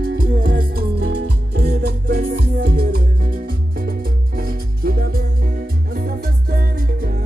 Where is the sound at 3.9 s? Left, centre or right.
Right.